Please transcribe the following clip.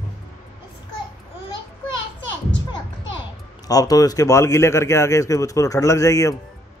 इसको मेरे को ऐसे अच्छा लगता है। आप तो इसके बाल गीले करके आ गए, इसके उसको तो ठंड लग जाएगी अब।